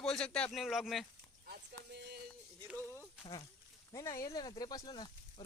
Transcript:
बोल सकते हैं अपने व्लॉग में? आज का मैं हीरो हूँ. हाँ, नहीं ना, ये लेना, तेरे पास लेना. और.